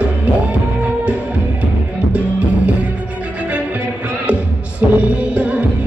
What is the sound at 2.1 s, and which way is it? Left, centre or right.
Music, right.